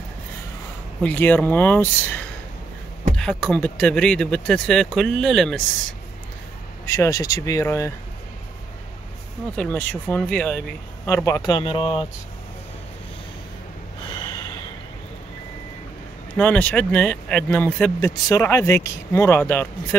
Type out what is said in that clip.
والجير ماوس، تحكم بالتبريد وبالتدفئة كله لمس، شاشة كبيرة مثل ما تشوفون VIP، 4 كاميرات. هنا ايش عندنا؟ عندنا مثبت سرعة ذكي، مو رادار.